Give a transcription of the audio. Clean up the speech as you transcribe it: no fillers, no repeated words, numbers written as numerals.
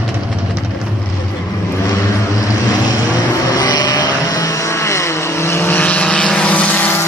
(no speech)